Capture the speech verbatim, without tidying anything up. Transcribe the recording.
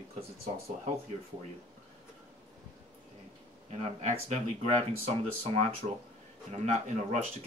because it's also healthier for you. Okay. And I'm accidentally grabbing some of the cilantro, and I'm not in a rush to get.